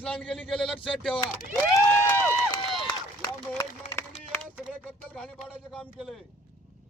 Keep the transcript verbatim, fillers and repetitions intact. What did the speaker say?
लांडगेनी केले, लक्षात ठेवा. या महेश लांडगेनी या सगळे कत्तलखाने पाडायचे काम केले.